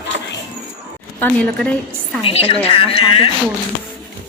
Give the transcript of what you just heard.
ตอนนี้เราก็ได้สั่งไปแล้วนะคะทุกคน